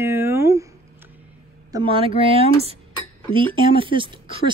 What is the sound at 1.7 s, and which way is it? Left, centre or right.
Speech, right.